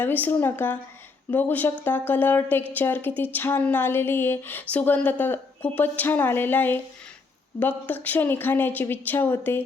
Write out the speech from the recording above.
विसरू नका. बघू शकता कलर टेक्स्चर किती छान आलेली आहे. सुगंध तर खूपच छान आलेला आहे. बघता क्षणी खाण्याची इच्छा होते.